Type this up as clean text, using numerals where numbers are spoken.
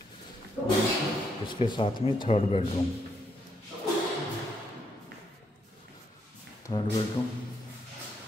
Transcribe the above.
इसके साथ में थर्ड बेडरूम।